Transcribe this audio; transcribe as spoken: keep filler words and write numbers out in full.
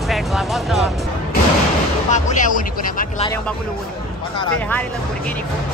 Perto lá, mostra lá. O bagulho é único, né? McLaren é um bagulho único. Pra caralho. Ferrari, Lamborghini.